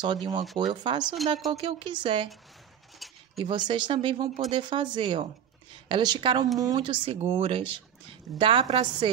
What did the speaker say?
Só de uma cor, eu faço da cor que eu quiser. E vocês também vão poder fazer, ó. Elas ficaram muito seguras. Dá pra ser.